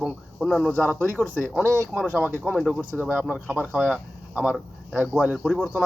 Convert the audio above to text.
এবং অন্যান্য যারা তৈরি করছে, অনেক মানুষ আমাকে কমেন্টও করছে যে ভাই আপনার খাবার খাওয়া আমার গোয়ালের পরিবর্তন।